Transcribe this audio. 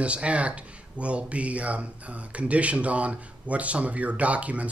This act will be conditioned on what some of your documents.